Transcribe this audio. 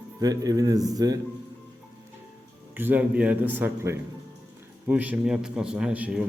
Ve evinizde güzel bir yerde saklayın. Bu işlemi yaptıktan sonra her şey yoluna.